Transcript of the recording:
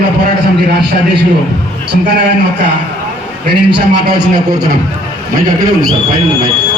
పోరాట సమితి రాష్ట్ర అధ్యక్షులు సుంకన్న గారిని ఒక్క 2 నిమిషాలు మాట్లాడాల్సిందిగా కోరుతున్నాం. మైక్ అక్కడే ఉంది సార్, పైన ఉంది మైక్.